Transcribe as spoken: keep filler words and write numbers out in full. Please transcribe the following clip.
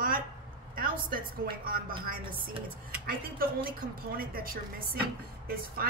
Else that's going on behind the scenes. I think the only component that you're missing is finding.